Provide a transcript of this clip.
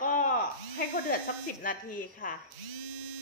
ก็ให้เขาเดือดสัก10 นาทีค่ะ